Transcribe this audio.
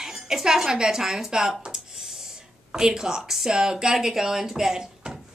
It's past my bedtime. It's about 8 o'clock, so gotta get going to bed.